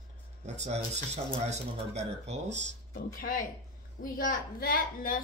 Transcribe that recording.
Let's summarize some of our better pulls. Okay. We got that.